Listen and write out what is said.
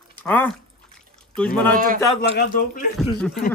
हाँ? तुझ बना चुपचाप लगा दो प्लेट।